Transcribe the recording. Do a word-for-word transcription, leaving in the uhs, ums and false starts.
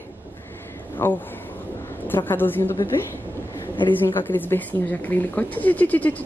Ó, trocadorzinho do bebê. Eles vêm com aqueles bercinhos de acrílico.